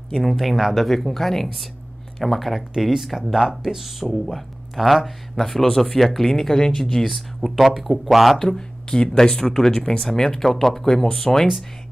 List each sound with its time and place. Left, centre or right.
0.2 s speech: centre
2.7 s speech: centre
8.4 s speech: centre